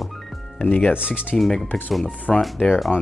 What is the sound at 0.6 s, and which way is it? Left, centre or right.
Speech, left.